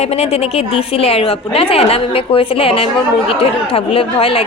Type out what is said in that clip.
মানে তেনেকৈ দিছিলে আৰু আপোনাৰ যে এনা মেমে কৈছিলে, এনা মেমৰ মুৰ্গীটো সেইটো উঠাবলৈ ভয় লাগে।